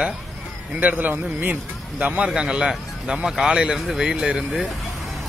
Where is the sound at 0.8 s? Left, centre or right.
Right.